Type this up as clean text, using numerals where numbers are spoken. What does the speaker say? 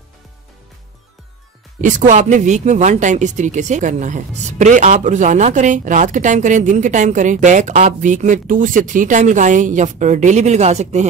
इसको आपने वीक में 1 टाइम इस तरीके से करना है। स्प्रे आप रोजाना करें, रात के टाइम करें, दिन के टाइम करें। पैक आप वीक में 2 से 3 टाइम लगाएं या डेली भी लगा सकते हैं।